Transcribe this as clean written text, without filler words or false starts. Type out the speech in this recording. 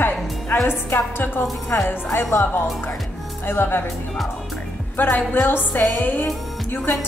I was skeptical because I love Olive Garden. I love everything about Olive Garden. But I will say, you couldn't